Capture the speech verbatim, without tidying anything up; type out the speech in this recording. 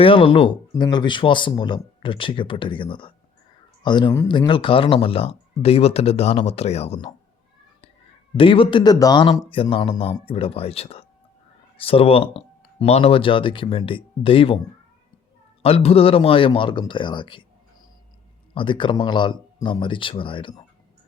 കൃപയാലല്ലോ നിങ്ങൾ വിശ്വാസം മൂലം രക്ഷിക്കപ്പെട്ടിരിക്കുന്നത്. അതിനും നിങ്ങൾ കാരണമല്ല, ദൈവത്തിന്റെ ദാനമത്രയാകുന്നു. ദൈവത്തിന്റെ ദാനം എന്നാണ് നാം ഇവിടെ വായിച്ചത്. സർവ മാനവജാതിക്കും വേണ്ടി ദൈവം അത്ഭുതകരമായ മാർഗം തയ്യാറാക്കി. അതിക്രമങ്ങളാൽ നാം മരിച്ചവരായിരുന്നു.